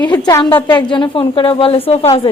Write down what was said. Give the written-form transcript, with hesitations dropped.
চান্দাতে একজনে ফোন করে বলে সোফা আছে।